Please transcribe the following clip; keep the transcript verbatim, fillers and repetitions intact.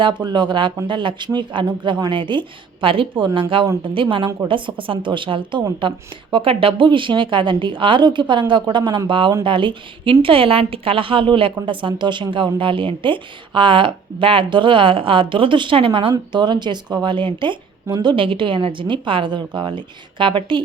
దరిదాపుల్లోకి రాకుండా లక్ష్మీ అనుగ్రహం అనేది పరిపూర్ణంగా ఉంటుంది. మనం కూడా సుఖ సంతోషాలతో ఉంటాం. ఒక డబ్బు విషయమే కాదండి, ఆరోగ్యపరంగా కూడా మనం బాగుండాలి. ఇంట్లో ఎలాంటి కలహాలు లేకుండా సంతోషంగా ఉండాలి అంటే ఆ బ్యా దుర ఆ దురదృష్టాన్ని మనం దూరం చేసుకోవాలి అంటే ముందు నెగిటివ్ ఎనర్జీని పారదోలుకోవాలి. కాబట్టి.